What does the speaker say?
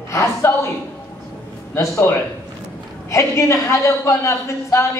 ሓሳዊ እዩ። ነስተውዕል። ሕጊ ንሓደ እኳ ናብ ፍጻሜ።